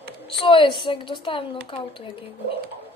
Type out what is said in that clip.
Co jest? Jak dostałem nokautu jakiegoś.